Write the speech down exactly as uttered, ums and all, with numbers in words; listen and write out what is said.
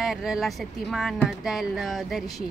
Per la settimana del, del riciclo.